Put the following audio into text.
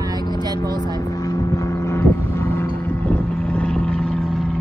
A dead bullseye for me.